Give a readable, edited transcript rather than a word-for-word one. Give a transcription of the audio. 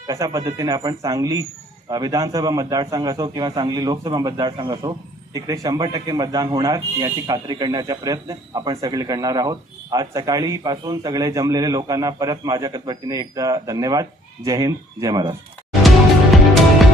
कशा पद्धतीने आपण सांगली विधानसभा मतदारसंघ असो किंवा सांगली लोकसभा मतदारसंघ असो, तिकडे 100% मतदान होणार याची खात्री करण्याचा प्रयत्न आपण सगळे करणार आहोत. आज सकाळीपासून सगळे जमलेले लोकांना परत माझ्या वतीने एकदा धन्यवाद. जय हिंद, जय महाराष्ट्र.